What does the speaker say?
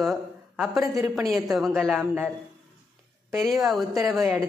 அப்புறம் திருப்பணியை துவங்கலாம்னார். பெரியவா உத்தரவை அடுத்து.